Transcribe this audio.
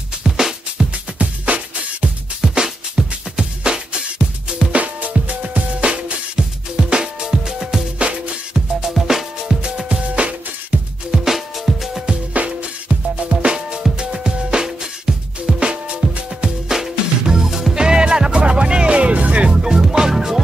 Eh, Lan, apa kau nak buat ni? Eh, rumah.